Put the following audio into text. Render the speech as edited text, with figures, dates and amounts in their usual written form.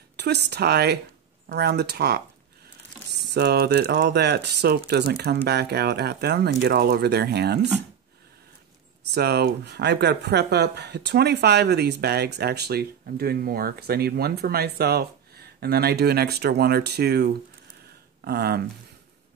Twist tie around the top so that all that soap doesn't come back out at them and get all over their hands. So I've got to prep up 25 of these bags. Actually, I'm doing more because I need one for myself, and then I do an extra one or two.